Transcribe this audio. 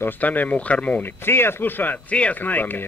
Da ostanemo u harmoniji. Cija sluša, cija snajka. Kakva mi je.